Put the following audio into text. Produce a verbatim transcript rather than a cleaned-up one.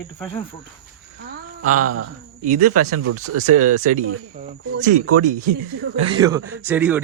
Fashion fruit. ஆ, இது fashion fruit செடி, C கொடி. ஐயோ, செடி கொடி.